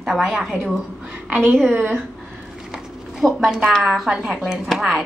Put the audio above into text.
แต่ว่าอยากให้ดู อันนี้คือ บรรดาคอนแทคเลนส์ทั้งหลาย